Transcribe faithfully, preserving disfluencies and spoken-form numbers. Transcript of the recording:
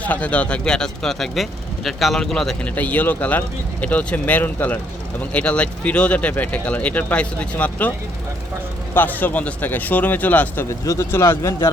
সাথে দেওয়া থাকবে, অ্যাটাচ করা থাকবে। এটার কালারগুলো দেখেন, এটা ইয়েলো কালার, এটা হচ্ছে মেরুন কালার এবং এটা লাইট ফিরোজা টাইপের একটা কালার। এটার প্রাইসও দিচ্ছি মাত্র পাঁচশো পঞ্চাশ টাকায়। শোরুমে চলে আসতে হবে, দ্রুত চলে আসবেন যারা।